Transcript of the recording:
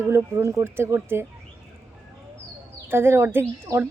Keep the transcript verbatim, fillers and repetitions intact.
এগুলো পূরণ করতে করতে তাদের অর্ধেক।